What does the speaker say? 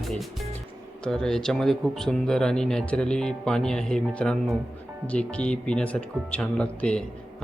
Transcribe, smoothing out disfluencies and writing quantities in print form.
आहे. तर याच्यामध्ये खूप सुंदर आणि नॅचरली पाणी आहे मित्रांनो, जे की पिण्यासाठी खूप छान लागते.